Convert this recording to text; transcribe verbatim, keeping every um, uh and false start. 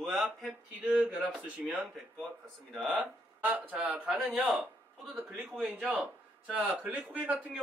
뭐야? 펩티드 결합 쓰시면 될 것 같습니다. 아, 자, 가는요, 포도당 글리코겐이죠. 자, 글리코겐 같은 경우.